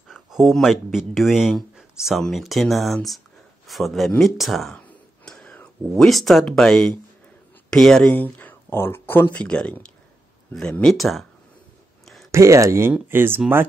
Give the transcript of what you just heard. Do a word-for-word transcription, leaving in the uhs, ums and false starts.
who might be doing some maintenance for the meter. We start by pairing or configuring the meter. Pairing is marking.